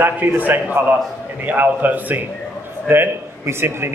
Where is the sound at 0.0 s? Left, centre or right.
Right.